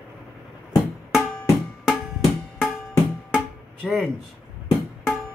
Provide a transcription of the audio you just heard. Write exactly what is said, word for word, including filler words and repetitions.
Change.